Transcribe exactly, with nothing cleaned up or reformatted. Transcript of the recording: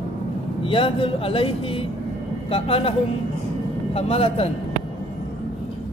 Yanzil alaihi ka'anahum hamalatan.